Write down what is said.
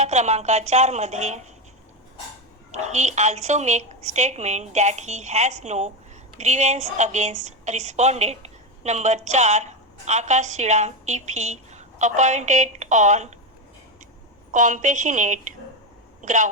क्रमांक 4मध्ये he also make statement that he has no grievance against respondent number 4 Akash Shridham if he appointed on compassionate ground.